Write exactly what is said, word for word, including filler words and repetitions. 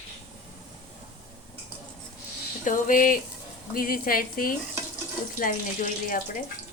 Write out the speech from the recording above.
તો હવે બીજી સાઈડથી ઉથલાવીને જોઈ લઈએ આપણે.